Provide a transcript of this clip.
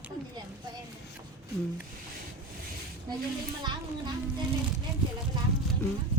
ต้นใหญ่ๆมันก็แอน แต่อย่าลืมมาล้างมือนะเล่นเสร็จแล้วไปล้างมือนะ